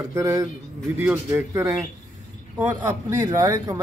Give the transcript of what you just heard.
करते रहे, वीडियो देखते रहें और अपनी राय।